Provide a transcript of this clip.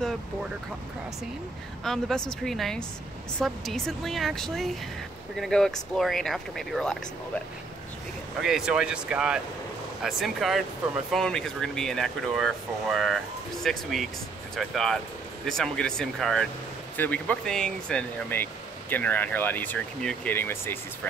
The border crossing. The bus was pretty nice. Slept decently, actually. We're gonna go exploring after, maybe relax a little bit. Should be good. Okay, so I just got a SIM card for my phone because we're gonna be in Ecuador for 6 weeks. And so I thought this time we'll get a SIM card so that we can book things and make getting around here a lot easier and communicating with Stacey's friends.